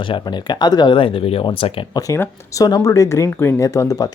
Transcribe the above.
Share பண்ணியிருக்கேன். அதுக்காக தான் இந்த video. One second, ஓகேங்களா? ஸோ நம்மளுடைய க்ரீன் குயின் நேற்று வந்து.